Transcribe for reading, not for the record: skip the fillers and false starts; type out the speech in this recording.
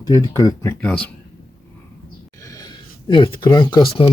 Diye dikkat etmek lazım. Evet, krank kasnağını.